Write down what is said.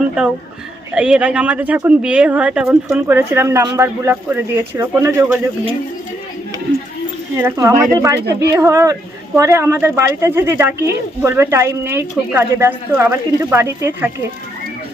তাও এর আগে আমাদের যখন বিয়ে হয় তখন ফোন করেছিলাম, নাম্বার ব্লক করে দিয়েছিল, কোনো যোগাযোগ নেই। এরকম আমাদের বাড়িতে বিয়ে হওয়ার পরে আমাদের বাড়িতে যদি ডাকি বলবে টাইম নেই, খুব কাজে ব্যস্ত, আবার কিন্তু বাড়িতে থাকে।